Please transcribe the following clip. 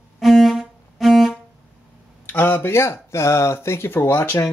But yeah, thank you for watching.